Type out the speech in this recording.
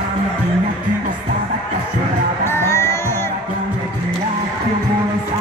Amiguinha que gosta da cachoeira, bora, bora, quando é dia que eu vou lançar.